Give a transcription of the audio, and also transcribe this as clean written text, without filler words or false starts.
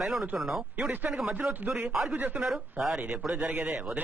లైన్లో నుంచున్నాం, ఈవిడ ఇష్టానికి మధ్యలో వచ్చి దూరి ఆర్గ్యూ చేస్తున్నారు. సార్, ఇది ఎప్పుడు జరిగేదే. వదిలే.